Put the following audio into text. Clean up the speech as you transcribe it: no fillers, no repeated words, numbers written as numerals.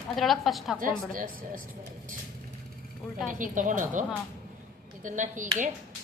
ಅದ್ರೊಳಗೆ first ಹಾಕೊಂಡ್ಬಿಡು. Just just wait. ಉಲ್ಟಾ. ಹೀಗೆ ತೊಗೊಳೋದು. ಇದನ್ನ ಹೀಗೆ.